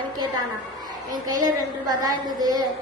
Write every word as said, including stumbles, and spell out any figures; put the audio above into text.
கேட்டானா. என் கையில ரெண்டு ரூபாய் தான் இருந்தது.